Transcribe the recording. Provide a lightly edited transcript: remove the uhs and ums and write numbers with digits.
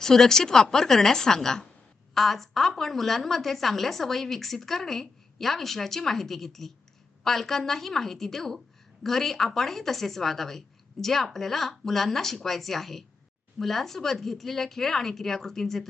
सुरक्षित वापर करण्यास सांगा. आज आपण मुलांमध्ये चांगल्या सवयी विकसित करणे या विषयाची माहिती घेतली. पालकांनाही माहिती देऊ, घरी आपणही तसेच वागावे जे आपल्याला मुलांना शिकवायचे आहे. मुलांसोबत घेतलेल्या खेळ आणि क्रियाकृतींचे.